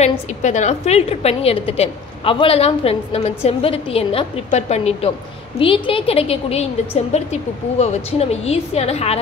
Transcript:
Friends, இப்போ இதை நான் ஃபில்ட்ரு பண்ணி எடுத்துட்டேன். அவ்வளோதான் ஃப்ரெண்ட்ஸ், நம்ம செம்பருத்தி எண்ணெய் ப்ரிப்பேர் பண்ணிட்டோம். வீட்டிலே கிடைக்கக்கூடிய இந்த செம்பருத்தி பூவை வச்சு நம்ம ஈஸியான ஹேர்